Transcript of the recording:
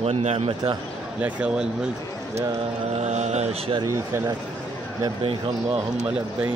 والنعمة لك والملك لا شريك لك. لبيك اللهم لبيك.